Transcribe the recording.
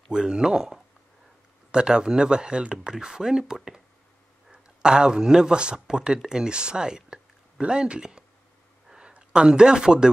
Will know that I've never held brief for anybody. I have never supported any side blindly. And therefore the